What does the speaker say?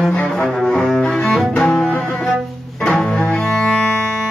(no speech)